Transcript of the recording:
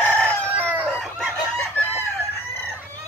(no speech)